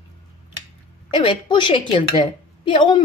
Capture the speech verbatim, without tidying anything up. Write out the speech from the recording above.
Evet, bu şekilde bir on